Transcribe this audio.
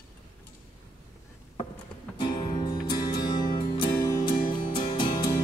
(no speech)